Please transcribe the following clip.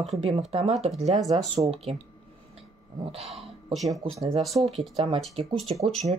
Любимых томатов для засолки. Вот. Очень вкусные засолки, эти томатики. Кустик очень-очень.